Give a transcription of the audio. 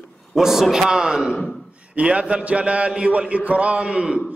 Wasubhan ya dhal jalali wal ikram.